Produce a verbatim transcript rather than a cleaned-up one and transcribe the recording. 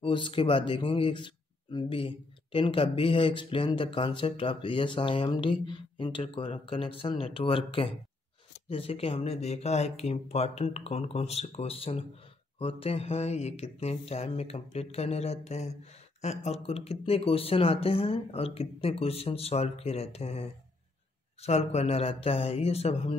उसके बाद देखेंगे बी टेन का बी है explain the concept of S I M D interconnection network. जैसे कि हमने देखा है कि इम्पोर्टेंट कौन कौन से क्वेश्चन होते हैं, ये कितने टाइम में कंप्लीट करने रहते हैं और कितने क्वेश्चन आते हैं और कितने क्वेश्चन सॉल्व किए रहते हैं, सॉल्व करना रहता है, ये सब हम।